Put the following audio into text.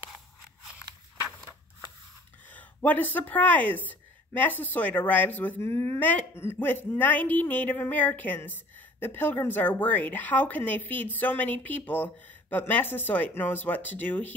What a surprise! Massasoit arrives with 90 Native Americans. The Pilgrims are worried. How can they feed so many people? But Massasoit knows what to do.